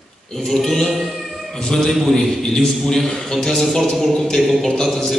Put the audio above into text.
În furtună В этой буре или в буре contează foarte mult cum te-ai comportat în